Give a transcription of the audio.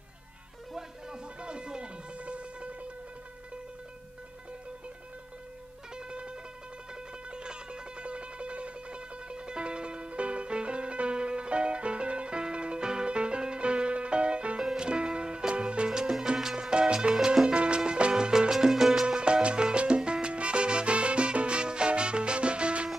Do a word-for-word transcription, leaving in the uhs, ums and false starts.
Fuerte los aplausos.